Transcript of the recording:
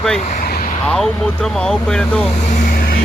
ఆవు మూత్రం, ఆవు పేడతో.